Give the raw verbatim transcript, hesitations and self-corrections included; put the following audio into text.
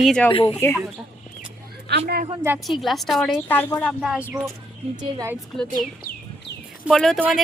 নিয়ে যাও বউকে। আমরা এখন যাচ্ছি গ্লাস টাওয়ারে, তারপর আমরা আসবো নিচের রাইডসগুলোতে। বলো তোমাদের।